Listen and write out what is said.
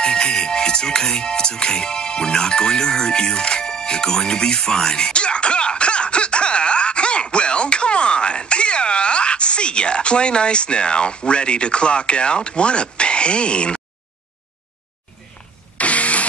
Hey, hey, it's okay, it's okay. We're not going to hurt you. You're going to be fine. Well, come on. Yeah. See ya. Play nice now. Ready to clock out? What a pain.